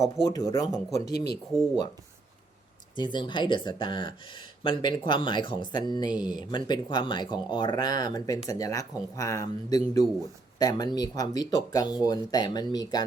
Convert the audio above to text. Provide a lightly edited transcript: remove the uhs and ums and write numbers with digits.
อพูดถึงเรื่องของคนที่มีคู่อะ จริงๆไพ่ The Star มันเป็นความหมายของเสน่ห์มันเป็นความหมายของออร่า มันเป็นสัญลักษณ์ของความดึงดูด แต่มันมีความวิตกกังวล แต่มันมีการ